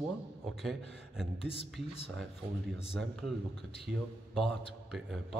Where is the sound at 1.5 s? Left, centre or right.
Left.